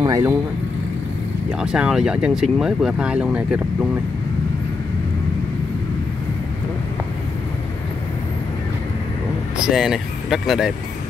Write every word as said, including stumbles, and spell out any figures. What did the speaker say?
Này luôn. Vỏ sau là vỏ chân sinh mới vừa thay luôn này, cái rập luôn này. Xe này rất là đẹp.